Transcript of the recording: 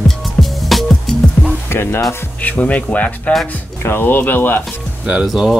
Good enough. Should we make wax packs? Got a little bit left. That is all.